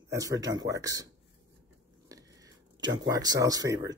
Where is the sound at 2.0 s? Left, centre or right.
Centre.